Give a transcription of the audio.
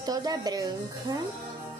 Toda branca.